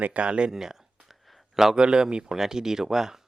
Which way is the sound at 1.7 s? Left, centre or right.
Right.